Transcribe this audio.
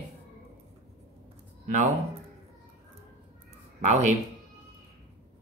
Nón bảo hiểm.